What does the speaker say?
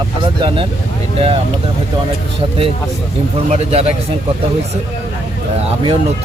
আপনারা জানেন, এটা আমাদের হয়তো অনেকের সাথে ইনফরমারে যারা গেছেন কথা হয়েছে, আমিও নতুন।